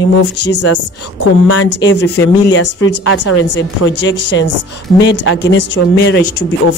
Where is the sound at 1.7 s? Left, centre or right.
Left.